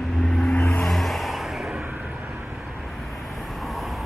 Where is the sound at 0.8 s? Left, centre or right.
Centre.